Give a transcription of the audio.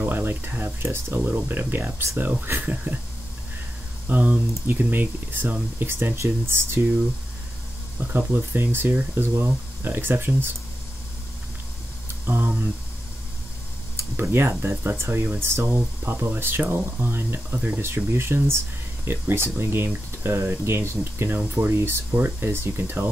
I like to have just a little bit of gaps though. You can make some extensions to a couple of things here as well, exceptions. But yeah, that's how you install PopOS Shell on other distributions. It recently gained GNOME 40 support, as you can tell.